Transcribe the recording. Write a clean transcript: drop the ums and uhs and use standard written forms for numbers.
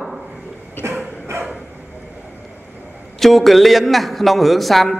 ជូកលៀងណាក្នុងរឿងសាម។